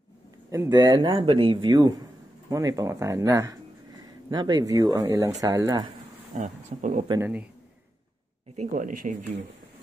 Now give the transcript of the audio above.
And then, naa ba ni view? Mao na pangutana. Naa ba view ang ilang sala? Ah, sa pag-open na ni. I think wala siya view.